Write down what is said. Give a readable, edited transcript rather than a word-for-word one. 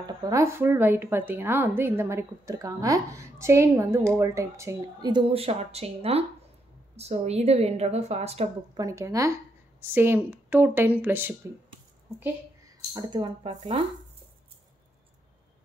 போகிறேன். Full white பார்த்தீங்கன்னா வந்து இந்த மாதிரி கொடுத்துருக்காங்க. செயின் வந்து oval type chain, இதுவும் ஷார்ட் செயின் தான். ஸோ இது வேண்டுறவங்க ஃபாஸ்ட்டாக புக் பண்ணிக்கோங்க. Same 210 plus shipping. Okay, அடுத்து ஒன் பார்க்கலாம்.